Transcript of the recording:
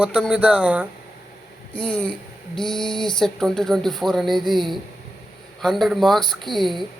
మొత్తం మీద ఈ DEECET 2024 అనేది 100 మార్క్స్కి.